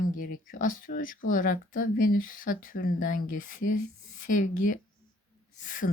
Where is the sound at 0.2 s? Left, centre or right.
Left.